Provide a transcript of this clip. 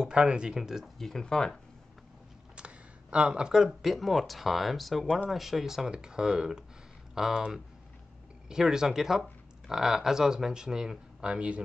Patterns you can find. I've got a bit more time, so why don't I show you some of the code? Here it is on GitHub. As I was mentioning, I'm using